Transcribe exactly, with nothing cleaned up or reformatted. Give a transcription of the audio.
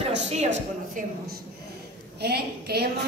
Sí os conocemos, ¿eh? Que hemos